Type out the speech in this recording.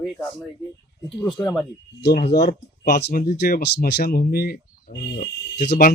कारण आहे की इथे पुरस्कार आहे माझी. 2005 मध्ये जे स्मशानभूमी त्याचं बांधकाम.